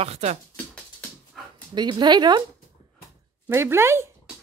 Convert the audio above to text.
Wachten. Ben je blij dan? Ben je blij?